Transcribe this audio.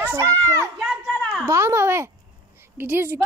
Bağırma be. Gidiyoruz.